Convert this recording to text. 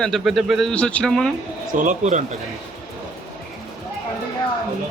ఎంత పెద్ద పెద్ద చూసి వచ్చినాం మనం. సోలాపూర్ అంట గణేష్.